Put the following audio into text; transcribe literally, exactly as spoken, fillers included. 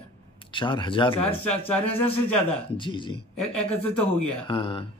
चार हजार। चार चार, चार हजार से ज्यादा। जी जी। एकत्रित हो गया। हाँ।